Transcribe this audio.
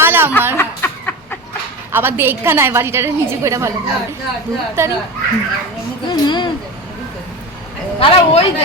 আমার আবার দেখা নাই বাড়িটারে নিচে করে ভালো তারি। তারা ওই।